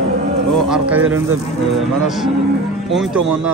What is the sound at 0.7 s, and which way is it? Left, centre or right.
Speech, centre.